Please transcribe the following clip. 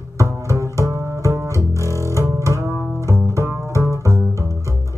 (no speech)